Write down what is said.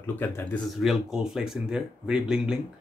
Look at that. This is real gold flakes in there. Very bling bling.